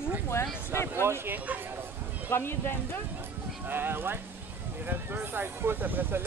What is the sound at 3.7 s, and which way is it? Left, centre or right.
Speech, right.